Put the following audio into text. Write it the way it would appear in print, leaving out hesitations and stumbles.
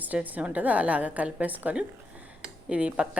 Consistency ఉంటుందో అలాగా కలిపేసుకొని ఇది పక్కన.